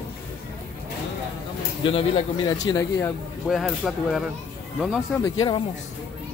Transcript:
Yo no vi la comida china aquí, ya voy a dejar el plato y voy a agarrar. No, no sé, donde quiera, vamos.